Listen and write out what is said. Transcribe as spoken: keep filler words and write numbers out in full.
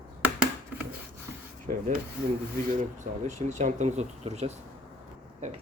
Şöyle dümdüz bir görüntü sağlıyor. Şimdi çantamızı oturtacağız. Evet.